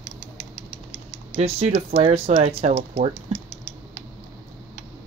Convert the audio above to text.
Just do the flare so I teleport.